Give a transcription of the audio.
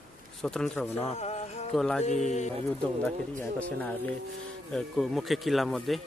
स्वतन्त्र हुनको लागि युद्ध हुँदाखेरि यहाँको सेनाहरूले को मुख्य किल्लामध्ये।